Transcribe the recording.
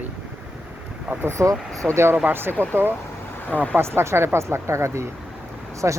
অথচ সৌদি আরব আসছে কত? 5 লাখ, 5.5 লাখ টাকা দিয়ে। 6-7।